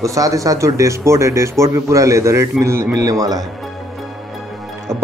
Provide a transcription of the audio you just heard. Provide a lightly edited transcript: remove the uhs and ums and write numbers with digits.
और साथ ही साथ जो डैशबोर्ड है, डैशबोर्ड भी पूरा लेदरेट मिलने वाला है। अब।